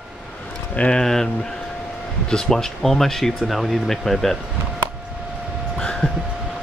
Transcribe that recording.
And just washed all my sheets, and now we need to make my bed.